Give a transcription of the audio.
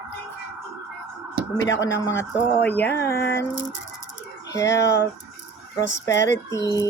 Bumili ako ng mga to. Yan. Health, prosperity.